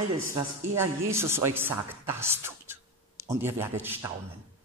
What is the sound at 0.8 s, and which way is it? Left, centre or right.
A man's voice, centre.